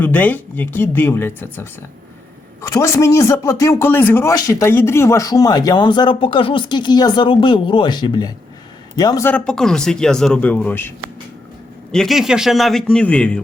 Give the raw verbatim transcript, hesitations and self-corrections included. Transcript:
Людей, які дивляться це все. Хтось мені заплатив колись гроші, та їдрі вашу мать. Я вам зараз покажу, скільки я заробив гроші, блядь. Я вам зараз покажу, скільки я заробив гроші. Яких я ще навіть не вивів.